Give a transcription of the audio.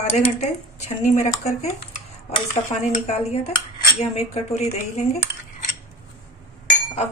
आधे घंटे छन्नी में रख करके और इसका पानी निकाल लिया था। ये हम एक कटोरी दही लेंगे। अब।